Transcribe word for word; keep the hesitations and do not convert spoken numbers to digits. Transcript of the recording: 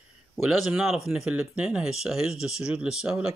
ولازم نعرف إن في الاثنين هيسجد سجود للسهو. لكن.